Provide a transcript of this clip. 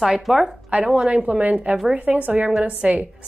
Sidebar. I don't want to implement everything, so here I'm going to say